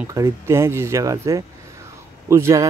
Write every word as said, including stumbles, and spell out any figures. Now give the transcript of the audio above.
खरीदते हैं जिस जगह से, उस जगह।